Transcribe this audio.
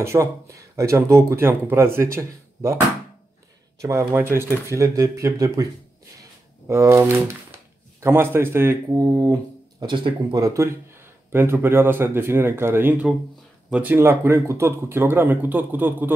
Anșoa. Aici am două cutii, am cumpărat 10, da? Ce mai avem aici este filet de piept de pui. Cam asta este cu aceste cumpărături pentru perioada asta de definire în care intru. Vă țin la curent cu tot, cu kilograme, cu tot, cu tot, cu tot.